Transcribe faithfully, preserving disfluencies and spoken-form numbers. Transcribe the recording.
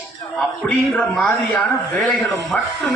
அப்படின்ற மாதிரியான வேலைகளை மட்டுமே.